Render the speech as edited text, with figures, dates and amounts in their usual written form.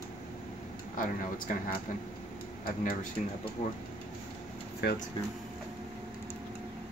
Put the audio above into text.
I don't know what's gonna happen. I've never seen that before. Failed to.